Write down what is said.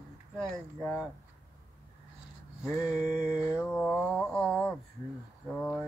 Tego było o wszystko.